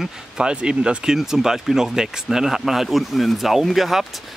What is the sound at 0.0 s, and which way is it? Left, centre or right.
Speech, centre.